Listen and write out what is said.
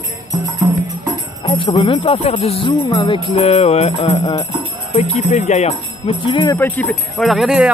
Ah, parce qu'on peut même pas faire de zoom avec le... Ouais. Pas équipé le gaillard. Motivé mais pas équipé. Voilà, regardez.